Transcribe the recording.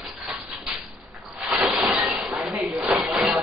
Ma è meglio.